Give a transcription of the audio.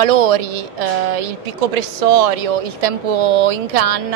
Valori, il picco pressorio, il tempo in canna.